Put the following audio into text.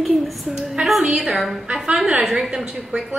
Drinking the smoothies. I don't either. I find that I drink them too quickly.